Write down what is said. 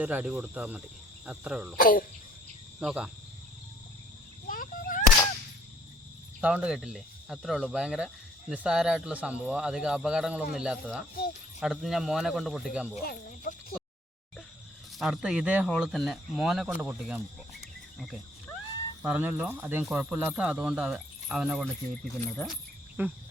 ഒരു അടി കൊടുത്താൽ മതി, അത്രേ ഉള്ളൂ. നോക്കാം, സൗണ്ട് കേട്ടില്ലേ? അത്രേ ഉള്ളൂ. ഭയങ്കര നിസ്സാരമായിട്ടുള്ള സംഭവം, അധികം അപകടങ്ങളൊന്നും ഇല്ലാത്തതാണ്. അടുത്ത് ഞാൻ മോനെ കൊണ്ട് പൊട്ടിക്കാൻ പോവാം. അടുത്ത ഇതേ ഹോളിൽ തന്നെ മോനെ കൊണ്ട് പൊട്ടിക്കാൻ പോവാം. ഓക്കെ, പറഞ്ഞല്ലോ, അധികം കുഴപ്പമില്ലാത്ത, അതുകൊണ്ട് അവനെ കൊണ്ട് ചെയ്യിപ്പിക്കുന്നത്.